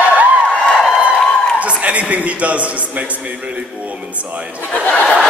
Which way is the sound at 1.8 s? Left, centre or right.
Right.